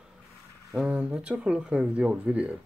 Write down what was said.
And I took a look over the old video.